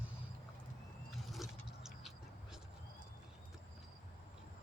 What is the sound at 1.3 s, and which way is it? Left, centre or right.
Vehicle, centre.